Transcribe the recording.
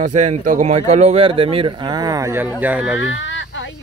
No sé, como hay color verde, mira. Ah, ya la vi.